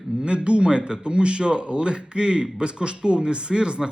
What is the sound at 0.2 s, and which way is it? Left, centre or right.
Speech, right.